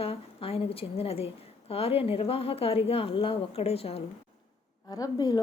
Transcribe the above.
ఆయనకు చెందినదే. కార్యనిర్వాహకారిగా అల్లాహ్ ఒక్కడే చాలు. అరబ్బీలో.